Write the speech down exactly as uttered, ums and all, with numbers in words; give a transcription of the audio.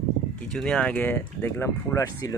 কিছুদিন আগে দেখলাম ফুল আসছিল।